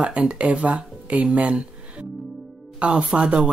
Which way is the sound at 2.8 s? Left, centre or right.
Right.